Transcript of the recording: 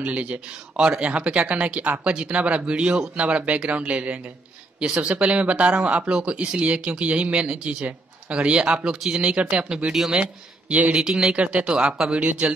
ले लीजिए। और यहाँ पे क्या करना है कि आपका जितना बड़ा वीडियो हो उतना बड़ा बैकग्राउंड ले लेंगे। ये सबसे पहले मैं बता रहा हूँ आप लोगों को इसलिए क्योंकि यही मेन चीज़ है। अगर ये आप लोग चीज़ नहीं करते अपने वीडियो में, ये एडिटिंग नहीं करते तो आपका वीडियो जल्दी।